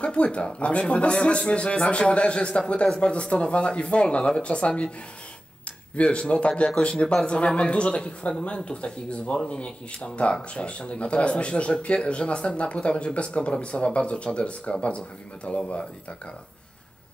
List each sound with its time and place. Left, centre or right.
0.0 s speech: left
5.9 s speech: left